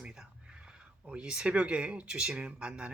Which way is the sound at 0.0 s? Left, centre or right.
Centre.